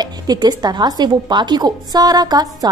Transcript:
कि किस तरह से वो पाखी को सारा का सारा।